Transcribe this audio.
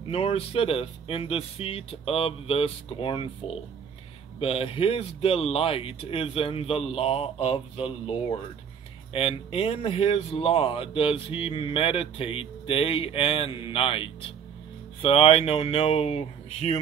nor sitteth in the seat of the scornful. But his delight is in the law of the Lord, and in his law does he meditate day and night. So I know no human.